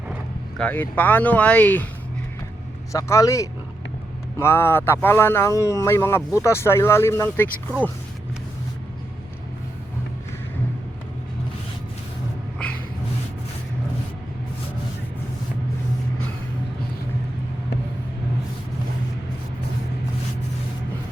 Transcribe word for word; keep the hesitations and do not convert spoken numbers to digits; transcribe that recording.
Kahit paano ay sakali matapalan ang may mga butas sa ilalim ng tek screw.